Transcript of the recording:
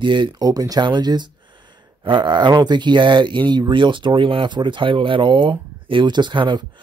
Did open challenges. I don't think he had any real storyline for the title at all. It was just kind of